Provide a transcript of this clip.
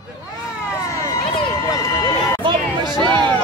Bubble machine.